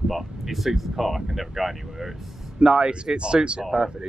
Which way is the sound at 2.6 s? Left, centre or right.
Right.